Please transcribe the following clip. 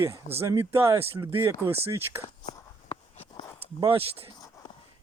Замітає сліди, як лисичка. Бачите?